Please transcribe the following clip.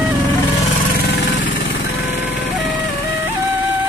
(no speech)